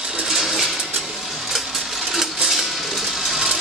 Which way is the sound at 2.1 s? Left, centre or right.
Centre.